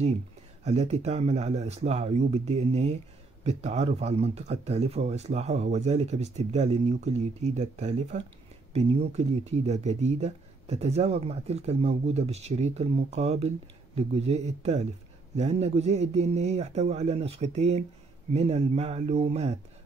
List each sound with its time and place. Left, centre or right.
0.7 s speech: right